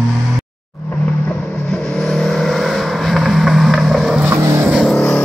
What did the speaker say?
(no speech)